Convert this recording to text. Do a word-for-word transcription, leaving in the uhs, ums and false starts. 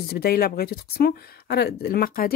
الزبدة الا بغيتو تقسموا المقادير.